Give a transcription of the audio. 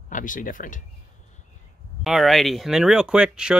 Obviously different. Alrighty, and then real quick, show